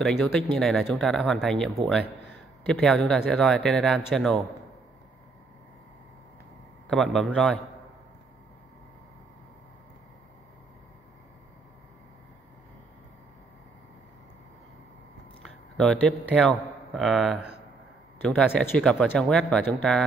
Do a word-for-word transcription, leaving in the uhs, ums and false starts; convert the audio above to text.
Đánh dấu tích như này là chúng ta đã hoàn thành nhiệm vụ này. Tiếp theo chúng ta sẽ join Telegram channel. Các bạn bấm join. Rồi tiếp theo à, chúng ta sẽ truy cập vào trang web và chúng ta.